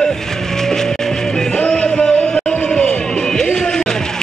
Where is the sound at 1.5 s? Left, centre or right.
Left.